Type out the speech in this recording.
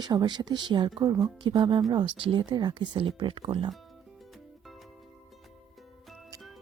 সবার সাথে শেয়ার করব কিভাবে আমরা অস্ট্রেলিয়াতে রাখি সেলিব্রেট করলাম।